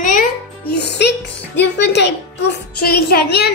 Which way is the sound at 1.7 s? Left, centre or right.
Left.